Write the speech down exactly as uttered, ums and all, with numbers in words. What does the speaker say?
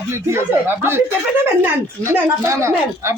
ঠিক আছে? আপনি পেঁপে নেবেন, নেন নেন, আপনার না, না। নেন।